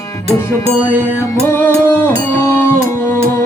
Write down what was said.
বসবো এমন।